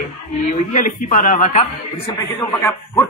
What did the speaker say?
Y hoy día elegí para backup, porque siempre hay que tener un backup corto.